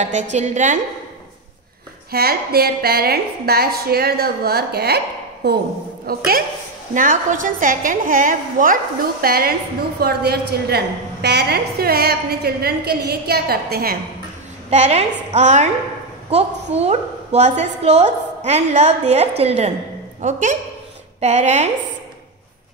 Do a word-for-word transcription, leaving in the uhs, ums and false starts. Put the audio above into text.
करते हैं। Children help their parents by share the work at home. Okay, now question second है, what do parents do for their children? Parents जो है अपने children के लिए क्या करते हैं? Parents earn, cook food, washes clothes and love their children. Okay, parents.